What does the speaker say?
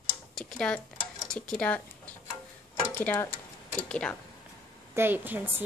Take it out, take it out, take it out, take it out. There you can see.